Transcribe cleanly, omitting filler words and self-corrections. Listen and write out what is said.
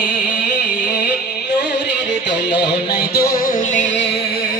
নূরের দোলনায় দোলে।